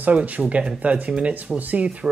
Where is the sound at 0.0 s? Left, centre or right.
Right.